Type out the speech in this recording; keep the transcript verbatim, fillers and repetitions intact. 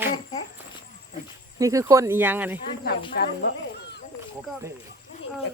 นี่คือคนอีหยังอันนี้ ทำกันบ่